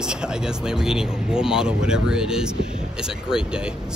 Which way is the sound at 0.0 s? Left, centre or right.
Centre.